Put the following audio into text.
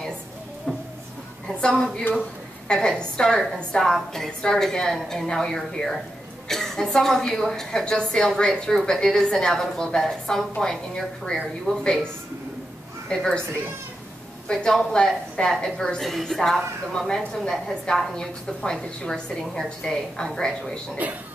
And some of you have had to start and stop and start again, and now you're here. And some of you have just sailed right through, but it is inevitable that at some point in your career you will face adversity. But don't let that adversity stop the momentum that has gotten you to the point that you are sitting here today on graduation day.